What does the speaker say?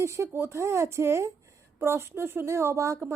সে কোথায় আছে? প্রশ্ন শুনে অবাক।